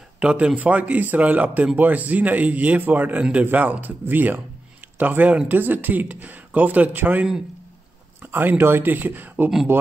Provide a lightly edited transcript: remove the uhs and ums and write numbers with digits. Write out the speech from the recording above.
daut däm Volkj Israel opp däm Boajch Sinai jejäft wort, en de Welt wia. Doch wäarent dise Tiet gauf daut kjeen eendeutich